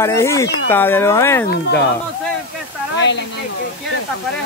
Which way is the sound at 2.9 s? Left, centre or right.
Left.